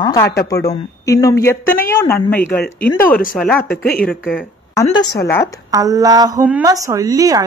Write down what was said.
காட்டப்படும். இன்னும் எத்தனையோ நன்மைகள் இந்த ஒரு சொலாத்துக்கு இருக்கு. அந்த சொலாத் அல்லாஹும்ம சொல்லி.